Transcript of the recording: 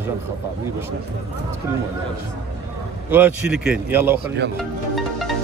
خطابي باش نتكلموا على هادشي. وهذا الشيء اللي كاين. يلا وخلينا. يلا.